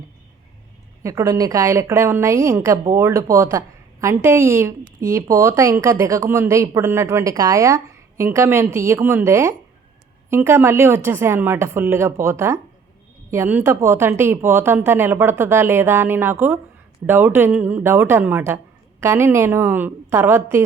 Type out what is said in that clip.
ఇక్కడ కాయలు ఇక్కడే ఉన్నాయి. ఇంకా బోల్డ్ పూత. అంటే ఈ పూత ఇంకా దిగకముందే, ఇప్పుడున్నటువంటి కాయ ఇంకా మేము తీయకముందే ఇంకా మళ్ళీ వచ్చేసాయి అన్నమాట ఫుల్గా పూత. ఎంత పూత అంటే ఈ పూత అంతా నిలబడుతుందా లేదా అని నాకు డౌట్ అనమాట. కానీ నేను తర్వాత.